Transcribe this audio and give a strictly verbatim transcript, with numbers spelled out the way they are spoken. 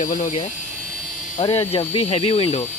Stable हो गया है। और जब भी हैवी विंड हो।